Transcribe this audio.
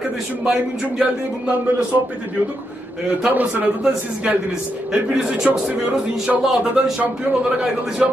Arkadaşım maymuncum geldi. Bundan böyle sohbet ediyorduk. Tam o sırada da siz geldiniz. Hepinizi çok seviyoruz. İnşallah adadan şampiyon olarak ayrılacağım.